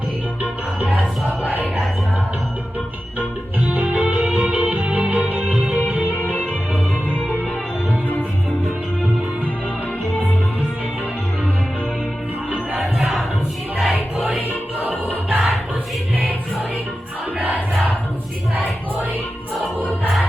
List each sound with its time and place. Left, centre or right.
0.4 s music: right
3.7 s music: right
12.7 s crowd: centre
13.7 s music: centre
14.8 s music: right
17.3 s crowd: right